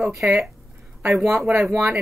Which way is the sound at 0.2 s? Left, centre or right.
Right.